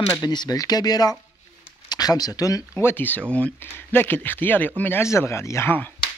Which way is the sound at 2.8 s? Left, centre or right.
Left.